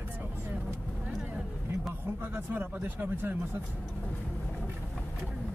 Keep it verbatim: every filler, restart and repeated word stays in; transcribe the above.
იმ ბახრუკა კაცმა რა პადეშკა მეცა იმასაც.